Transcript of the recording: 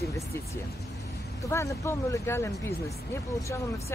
инвестиция. Това е напълно легален бизнес. Ние получаваме